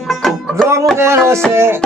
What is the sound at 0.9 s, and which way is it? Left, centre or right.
Music, right.